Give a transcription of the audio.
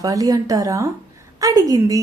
కావాలి అంటారా? అడిగింది.